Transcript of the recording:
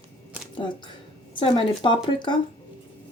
Так, це в мене паприка.